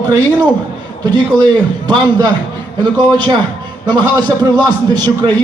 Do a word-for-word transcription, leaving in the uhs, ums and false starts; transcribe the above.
Україну, тоді, коли банда Януковича намагалася привласнити всю країну.